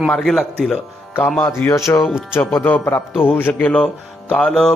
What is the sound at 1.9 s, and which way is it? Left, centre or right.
Speech, left.